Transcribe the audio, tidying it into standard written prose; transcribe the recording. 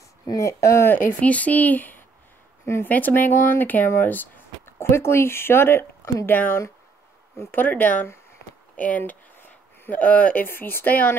If you see Phantom Angle on the cameras, quickly shut it down and put it down. And if you stay on